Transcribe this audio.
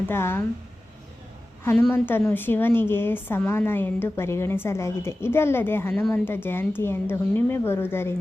ಹನುಮಂತನು ಶಿವನಿಗೆ ಸಮಾನ ಎಂದು ಪರಿಗಣಿಸಲಾಗಿದೆ. ಇದಲ್ಲದೆ ಹನುಮಂತ ಜಯಂತಿಯಂದು ಹುಣ್ಣಿಮೆ ಬರುವುದರಿಂದ.